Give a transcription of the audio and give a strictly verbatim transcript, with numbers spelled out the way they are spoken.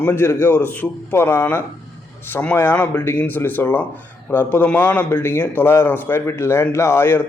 அமைஞ்சிருக்க ஒரு சூப்பரான செம்மையான பில்டிங்குன்னு சொல்லி சொல்லலாம். ஒரு அற்புதமான பில்டிங்கு. தொள்ளாயிரம் ஸ்கொயர் ஃபீட் லேண்டில் ஆயிரத்தி.